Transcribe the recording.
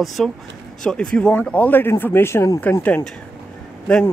Also. So if you want all that information and content, then